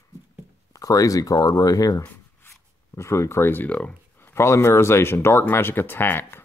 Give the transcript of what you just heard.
Crazy card right here. It's really crazy though. Polymerization, Dark Magic Attack.